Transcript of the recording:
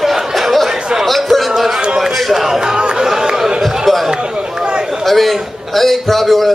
I'm pretty much for myself. But, I mean, I think probably one of